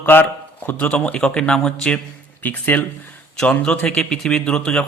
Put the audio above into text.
ক্ষুদ্রতম এককের নাম হচ্ছে পিক্সেল। চন্দ্র থেকে পৃথিবীর দূরত্ব যখন